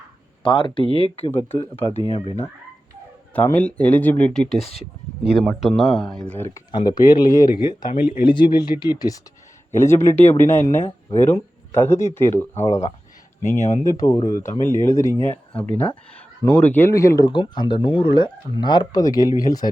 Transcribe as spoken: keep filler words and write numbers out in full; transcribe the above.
Part ஏக்கு பத்து பார்த்தீங்க அப்படின்னா தமிழ் எலிஜிபிலிட்டி டெஸ்ட் இது மட்டும்தான் இதில் இருக்குது. அந்த பேர்லேயே இருக்குது தமிழ் eligibility test. Eligibility அப்படின்னா என்ன? வெறும் தகுதி தேர்வு, அவ்வளோதான். நீங்கள் வந்து இப்போ ஒரு தமிழ் எழுதுறீங்க அப்படின்னா நூறு கேள்விகள் இருக்கும். அந்த நூறில் நாற்பது கேள்விகள் சரி.